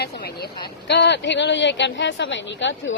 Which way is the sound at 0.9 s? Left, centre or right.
Left.